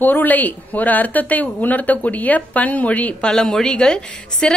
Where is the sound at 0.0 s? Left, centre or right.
Left.